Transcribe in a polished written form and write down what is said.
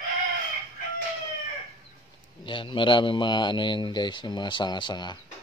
Yan, maraming mga ano yan guys, yung mga sanga-sanga.